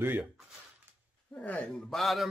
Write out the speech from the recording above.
Do you? All right, in the bottom.